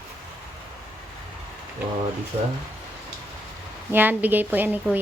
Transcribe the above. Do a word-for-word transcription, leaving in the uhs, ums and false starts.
Oh, di ba? Yan, bigay po yan ni Kuya.